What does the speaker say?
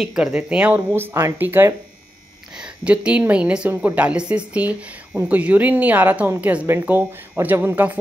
ठीक कर देते हैं। और वो उस आंटी का जो 3 महीने से उनको डायलिसिस थी, उनको यूरिन नहीं आ रहा था उनके हस्बैंड को, और जब उनका।